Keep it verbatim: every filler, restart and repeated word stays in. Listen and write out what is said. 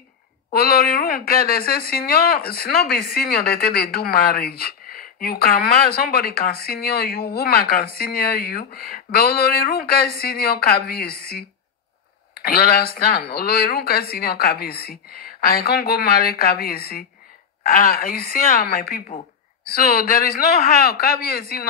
Olori Ronke, they say senior, no be senior they take they do marriage. You can marry, somebody can senior you, woman can senior you, but Olori Ronke senior Kabiyesi. You understand? Olori Ronke senior Kabiyesi, and you can't go marry Kabiyesi. Uh, you see how my people. So there is no how Kabiyesi.